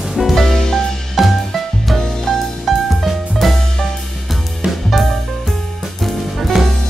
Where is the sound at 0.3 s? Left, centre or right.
Centre.